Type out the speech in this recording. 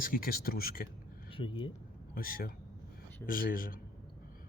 Скільки стружки. Що є? Ось. Жижа.